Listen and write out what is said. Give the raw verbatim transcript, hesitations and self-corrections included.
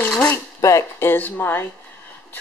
Right back is my.